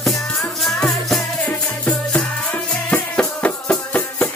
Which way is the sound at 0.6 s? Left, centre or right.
Centre.